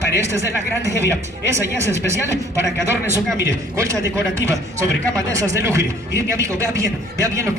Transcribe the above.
Esta es de la grande, mira, esa ya es especial para que adorne su cama, mire, colcha decorativa sobre cama de esas de lujo, mire. Mire, mi amigo, vea bien lo que